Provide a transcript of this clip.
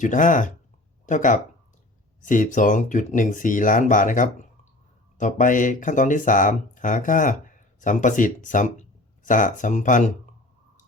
0.5 เท่ากับ 42.14 ล้านบาทนะครับ ต่อไปขั้นตอนที่ 3 หาค่าสัมประสิทธิ์สหสัมพันธ์